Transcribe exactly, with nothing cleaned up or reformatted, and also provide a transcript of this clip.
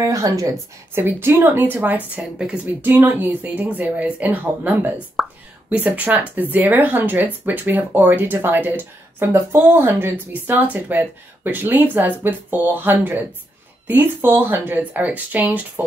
Hundreds, so we do not need to write it in because we do not use leading zeros in whole numbers. We subtract the zero hundreds, which we have already divided, from the four hundreds we started with, which leaves us with four hundreds. These four hundreds are exchanged for